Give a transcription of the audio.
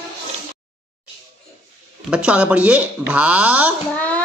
बच्चों आगे पढ़िए। भा।